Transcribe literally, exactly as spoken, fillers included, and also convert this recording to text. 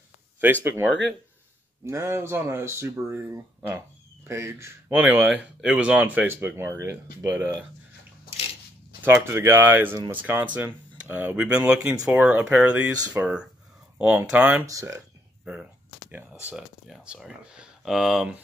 Facebook Market? No, it was on a Subaru Oh. page. Well, anyway, it was on Facebook Market, but uh, talked to the guys in Wisconsin. Uh, we've been looking for a pair of these for a long time. Set. Or, yeah, a set. Yeah, sorry. Um,